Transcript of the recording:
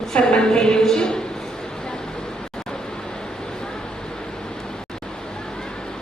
સન્માન થઈ રહ્યું છે.